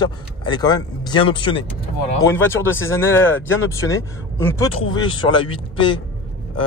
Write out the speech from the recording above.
Elle est quand même bien optionnée. Voilà. Pour une voiture de ces années-là, bien optionnée, on peut trouver sur la 8P.